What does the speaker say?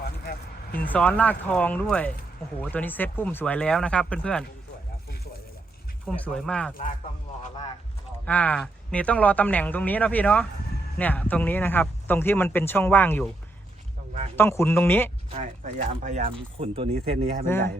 หินซ้อนรากทองด้วย โอ้โห ตัวนี้เซ็ตพุ่มสวยแล้วนะครับ เพื่อน พุ่มสวยแล้วพุ่มสวยเลยแหละ ๆ พุ่มสวยมาก รากต้องรอรากรอ นี่ต้องรอตำแหน่งตรงนี้นะพี่เนาะ เนี่ยตรงนี้นะครับ ตรงที่มันเป็นช่องว่างอยู่ ต้องว่าง ต้องขุนตรงนี้ ใช่พยายามขุนตัวนี้เส้นนี้ให้มันใหญ่